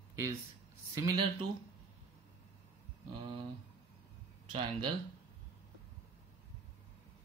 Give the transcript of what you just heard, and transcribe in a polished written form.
Is similar to triangle.